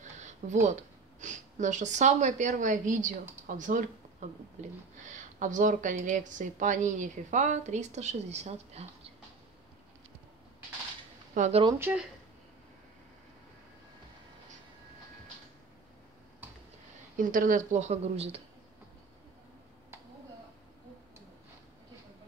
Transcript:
Вот. Наше самое первое видео. Обзор коллекции Panini FIFA 365. Погромче. Интернет плохо грузит.